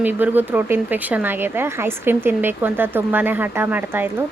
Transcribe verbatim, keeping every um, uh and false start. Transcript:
ಇಬ್ಬರಿಗೂ throat infection ಆಗಿದೆ. Ice cream ತಿನ್ನಬೇಕು ಅಂತ ತುಂಬಾ ಹಠ ಮಾಡ್ತಾಯಿದ್ಲು.